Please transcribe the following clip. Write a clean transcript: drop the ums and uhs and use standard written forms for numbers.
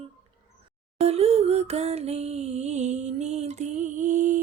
కొలువుగా లేనిది.